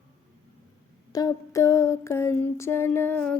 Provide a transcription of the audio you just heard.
Tapta Kanchana.